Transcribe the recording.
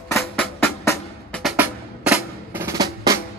(no speech)